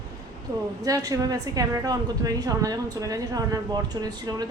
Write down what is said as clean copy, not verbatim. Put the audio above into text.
তো যাই হোক, সেভাবে আজকে ক্যামেরাটা অন করতে পারিনি। স্বর্ণা যখন চলে গেছে, স্বর্ণার বর চলে এসেছিলো বলে।